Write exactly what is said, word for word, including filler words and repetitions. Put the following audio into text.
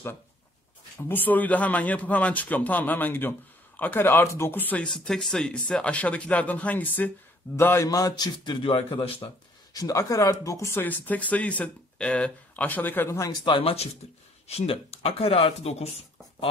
Bu soruyu da hemen yapıp hemen çıkıyorum. Tamam mı? Hemen gidiyorum. A kare artı dokuz sayısı tek sayı ise aşağıdakilerden hangisi daima çifttir diyor arkadaşlar. Şimdi a kare artı dokuz sayısı tek sayı ise e, aşağıdakilerden hangisi daima çifttir? Şimdi a kare artı dokuz.